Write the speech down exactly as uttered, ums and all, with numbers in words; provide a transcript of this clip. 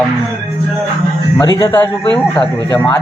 મરી જતા હશું પછી શું થતું હશે? આમ?